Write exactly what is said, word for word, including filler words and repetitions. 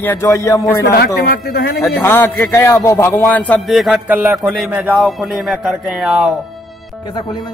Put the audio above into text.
है जो ये मोइना तो ढाकते मारते तो है नहीं। ढाक के क्या वो भगवान सब देखत कर ले, खुले में जाओ खुले में करके आओ। कैसा खुले में?